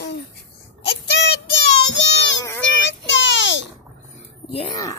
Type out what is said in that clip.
It's Thursday! Yay, Thursday! Yeah.